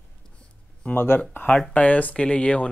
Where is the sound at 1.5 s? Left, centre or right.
Centre.